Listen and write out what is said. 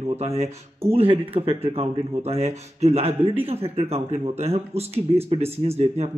होता है, cool headed का factor count in होता है, जो लायबिलिटी का factor count in होता है, हम उसकी बेस पर डिसीजंस लेते हैं।